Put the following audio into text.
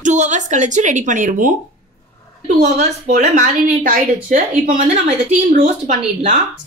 2 hours கழிச்சு ready பண்ணிடுவோம். 2 hours போல மேரினேட் ஆயிடுச்சு. இப்போ வந்து நம்ம இதை ஸ்டீம் ரோஸ்ட் பண்ணிடலாம்.